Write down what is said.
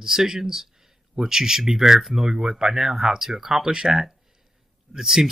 Decisions, which you should be very familiar with by now, how to accomplish that. It seems